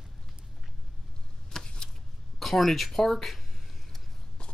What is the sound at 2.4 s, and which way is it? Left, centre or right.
Speech, centre.